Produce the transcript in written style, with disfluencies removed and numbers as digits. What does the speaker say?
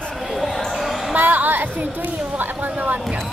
唔係，我最中意 Wanna One 嘅。